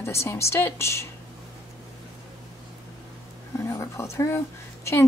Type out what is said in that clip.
The same stitch, run over, pull through, chain